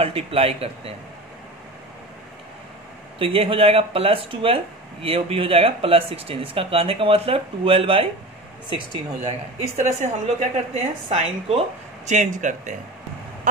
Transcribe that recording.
Multiply करते हैं, तो ये हो जाएगा +2l, ये भी हो जाएगा +16। इसका कहने का मतलब 2l/16 हो जाएगा। इस तरह से हम लोग क्या करते हैं, साइन को चेंज करते हैं।